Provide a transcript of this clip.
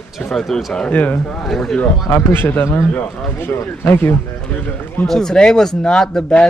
253 tire? Yeah. We'll work you up. I appreciate that, man. Yeah, sure. Thank you. You too. Today was not the best.